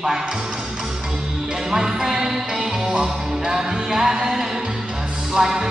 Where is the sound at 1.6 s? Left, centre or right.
Centre.